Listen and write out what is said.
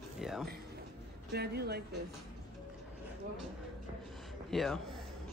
Yeah. But I do like this. Yeah.